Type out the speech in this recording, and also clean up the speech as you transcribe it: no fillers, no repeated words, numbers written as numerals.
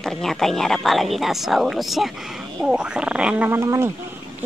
Ternyata ini ada pala dinosaurusnya. Keren teman-teman nih.